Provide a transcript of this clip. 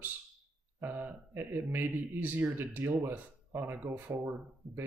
It may be easier to deal with on a go-forward basis.